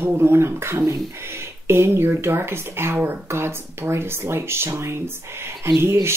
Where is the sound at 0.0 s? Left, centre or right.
Right.